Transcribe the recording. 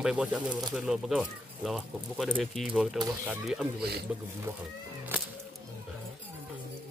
Mbay, boo ci amee lu rafet loo bëgg a wax, nga wax ko. Bu ko defee kii moom itam wax kàddu yi am ñu ma bëgg mu waxal.